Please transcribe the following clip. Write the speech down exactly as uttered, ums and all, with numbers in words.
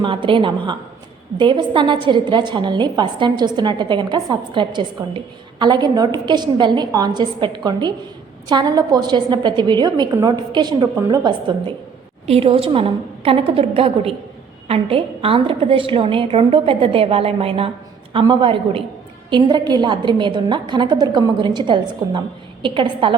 మాత్రే నమః. దేవస్థాన చరిత్ర ఛానల్ని ఫస్ట్ టైం చూస్తున్నట్టయితే కనుక సబ్స్క్రైబ్ చేసుకోండి. అలాగే నోటిఫికేషన్ బెల్ని ఆన్ చేసి పెట్టుకోండి. ఛానల్లో పోస్ట్ చేసిన ప్రతి వీడియో మీకు నోటిఫికేషన్ రూపంలో వస్తుంది. ఈరోజు మనం కనకదుర్గా గుడి అంటే ఆంధ్రప్రదేశ్లోనే రెండో పెద్ద దేవాలయమైన అమ్మవారి గుడి ఇంద్రకీలాద్రి మీదున్న కనకదుర్గమ్మ గురించి తెలుసుకుందాం. ఇక్కడ స్థలం.